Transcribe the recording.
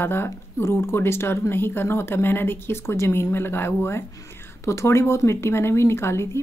ज़्यादा रूट को डिस्टर्ब नहीं करना होता। मैंने देखिए इसको ज़मीन में लगाया हुआ है, तो थोड़ी बहुत मिट्टी मैंने भी निकाली थी।